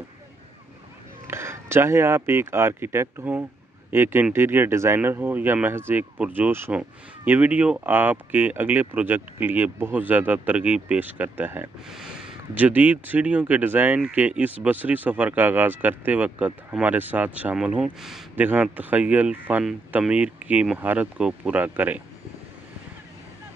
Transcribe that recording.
चाहे आप एक आर्किटेक्ट हों, एक इंटीरियर डिज़ाइनर हो या महज एक पुरजोश हों, ये वीडियो आपके अगले प्रोजेक्ट के लिए बहुत ज़्यादा तरगीब पेश करता है। जदीद सीढ़ियों के डिज़ाइन के इस बसरी सफ़र का आगाज़ करते वक्त हमारे साथ शामिल हों, जहाँ तख़य्युल, फ़न, तमीर की महारत को पूरा करें।